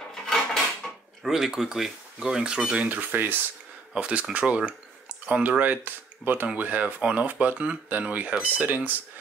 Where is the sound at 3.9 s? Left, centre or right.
Centre.